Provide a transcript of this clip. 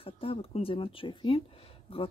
خدتها بتكون زي ما أنتم شايفين.